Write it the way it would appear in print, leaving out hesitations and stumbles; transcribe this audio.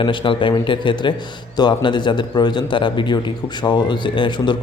International পেমেন্টের ক্ষেত্রে। তো আপনাদের যাদের প্রয়োজন তারা ভিডিওটি খুব সহজ সুন্দর।